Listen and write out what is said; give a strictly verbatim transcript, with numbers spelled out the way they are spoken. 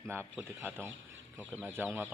मैं आपको दिखाता हूँ, क्योंकि मैं जाऊँगा।